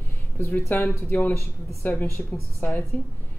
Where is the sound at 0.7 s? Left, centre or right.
Left.